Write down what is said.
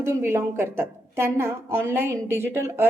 Belong करतात, त्यांना online digital.